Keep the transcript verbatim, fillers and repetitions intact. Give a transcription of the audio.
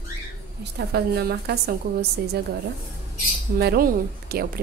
A gente tá fazendo a marcação com vocês agora. Número um, que é o primeiro.